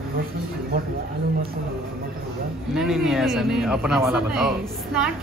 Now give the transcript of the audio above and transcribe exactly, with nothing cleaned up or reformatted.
Mushroom मटर, आलू mushroom होगा, मटर होगा। नहीं नहीं नहीं, ऐसा नहीं, अपना वाला बताओ। स्नैक।